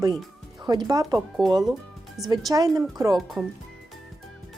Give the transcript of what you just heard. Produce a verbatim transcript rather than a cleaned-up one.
Ходьба по колу звичайним кроком.